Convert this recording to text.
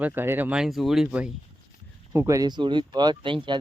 ઘરે રમાણી સોડી ભાઈ, શું કરીએ? સોડી 3-4.